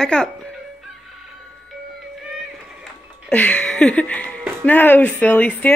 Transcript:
Back up. No, silly. Stand.